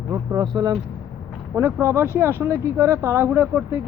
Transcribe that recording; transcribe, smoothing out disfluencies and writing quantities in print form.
Road cross হলাম। অনেক প্রবাসী আসলে কি করে, তাড়াহুড়া করতে।